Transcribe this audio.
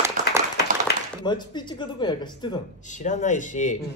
マチュピチュがどこにあるか知ってたの？知らないし、